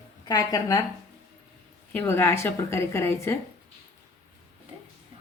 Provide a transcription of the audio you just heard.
काय करणार, हे बघा, अशा प्रकारे करायचं.